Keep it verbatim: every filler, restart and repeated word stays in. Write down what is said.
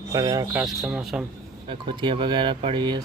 पर आकाश का मौसम वगैरह पड़ी है।